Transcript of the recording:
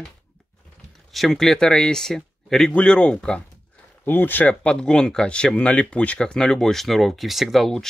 чем в Клета Рейсе. Регулировка. Лучшая подгонка, чем на липучках, на любой шнуровке. Всегда лучше.